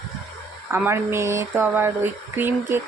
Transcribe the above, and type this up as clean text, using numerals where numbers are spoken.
আমার মেয়ে তো আবার ওই ক্রিম কেক।